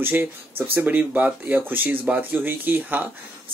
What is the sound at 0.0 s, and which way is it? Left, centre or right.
Speech, right.